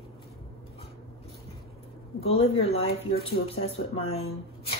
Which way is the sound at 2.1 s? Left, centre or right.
Left.